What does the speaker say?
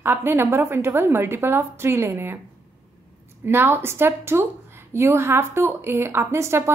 आपने number of interval multiple of 3 लेने हैं। Now step 2, you have to, आपने स्टेप